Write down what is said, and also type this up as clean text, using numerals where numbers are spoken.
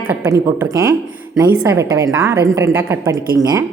Cut பண்ணி போட்டிருக்கேன். நைஸாக வெட்ட வேண்டாம், ரெண்டு ரெண்டாக கட் பண்ணிக்கிங்க.